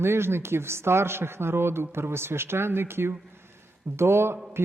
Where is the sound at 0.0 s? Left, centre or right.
Right.